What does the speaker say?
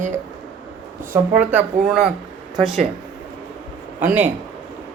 સફળતાપૂર્ણ થશે અને.